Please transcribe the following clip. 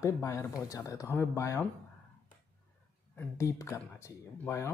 पे बायर बहुत ज़्यादा है, तो हमें bye on deep करना चाहिए, बाय।